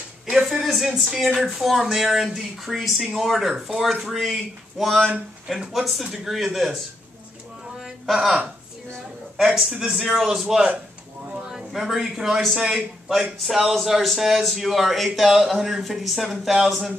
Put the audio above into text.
If it is in standard form, they are in decreasing order. 4, 3, 1, and what's the degree of this? 1. Uh-uh. 0. X to the 0 is what? 1. Remember, you can always say, like Salazar says, you are 857,000.